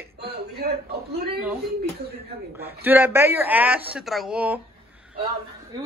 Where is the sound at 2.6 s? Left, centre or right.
Centre.